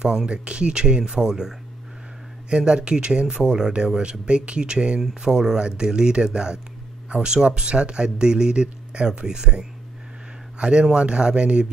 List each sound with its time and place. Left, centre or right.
0.0 s speech: right
2.5 s speech: right